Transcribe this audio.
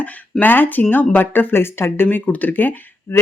மேட்சிங்காக பட்டர்ஃப்ளை ஸ்டட்டுமே கொடுத்துருக்கேன்.